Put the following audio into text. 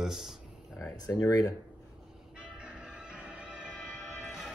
All right, Senorita.